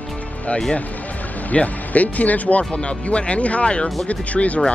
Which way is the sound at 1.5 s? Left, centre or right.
Left.